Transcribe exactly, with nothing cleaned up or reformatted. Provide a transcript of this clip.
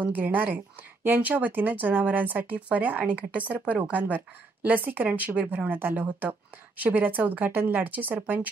गिरणारे यांच्या वतीनं जनावरांसाठी फऱ्या आणि घटसर्प रोगांवर लसीकरण शिबिर भरवण्यात आलं होतं. शिबिराचं उद्घाटन लाडचे सरपंच.